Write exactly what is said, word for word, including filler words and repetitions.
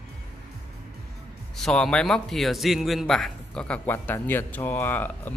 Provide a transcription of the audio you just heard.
Sò máy móc thì zin nguyên bản, có cả quạt tản nhiệt cho.